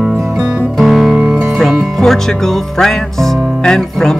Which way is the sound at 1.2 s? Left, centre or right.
Centre.